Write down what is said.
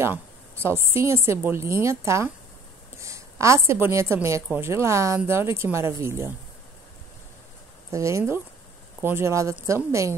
Ó, salsinha, cebolinha, tá? A cebolinha também é congelada, olha que maravilha. Tá vendo? Congelada também.